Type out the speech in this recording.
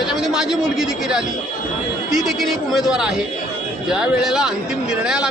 त्याच्यामध्ये माझी मुलगी देखील आली, ती देखील एक उमेदवार आहे. ज्या वेळेला अंतिम निर्णयाला.